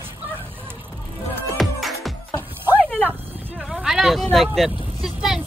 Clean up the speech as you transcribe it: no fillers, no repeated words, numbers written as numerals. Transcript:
Oh, il est là. Alors, Yes, like that. Suspense.